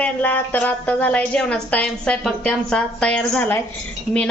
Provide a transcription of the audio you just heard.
तर आता झालाय जेवणाचा टाइम, स्वयंपाक ते आमचा तयार झालाय. मी.